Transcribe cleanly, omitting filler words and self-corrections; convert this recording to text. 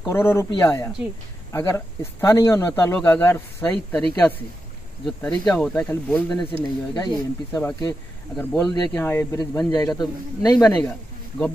करोड़ों रुपया आया। अगर स्थानीय नेता लोग अगर सही तरीका से, जो तरीका होता है, खाली बोल देने से नहीं होगा। ये एमपी साहब आके अगर बोल दिया कि हाँ ये ब्रिज बन जाएगा तो नहीं बनेगा।